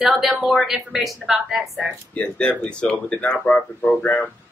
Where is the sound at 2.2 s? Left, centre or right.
Centre.